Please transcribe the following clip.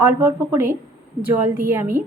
অল্প অল্প করে জল দিয়ে আমি।